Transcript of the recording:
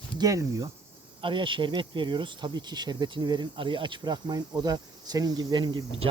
Gelmiyor. Arıya şerbet veriyoruz. Tabii ki şerbetini verin. Arıyı aç bırakmayın. O da senin gibi benim gibi bir can.